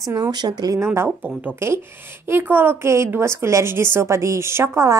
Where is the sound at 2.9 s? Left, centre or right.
Right.